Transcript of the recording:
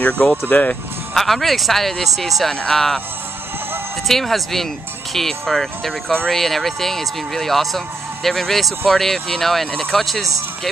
Your goal today? I'm really excited this season. The team has been key for the recovery and everything. It's been really awesome. They've been really supportive, you know, and the coaches gave